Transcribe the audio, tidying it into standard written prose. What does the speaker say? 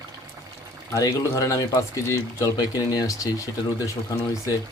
আর এগুলো ধরেন আমি 5 কেজি জলপাই কিনে নিয়ে আসছি, সেটা রোদে শুকানো হয়েছে।